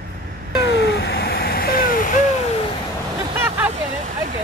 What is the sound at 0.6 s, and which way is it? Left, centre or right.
Vehicle, left.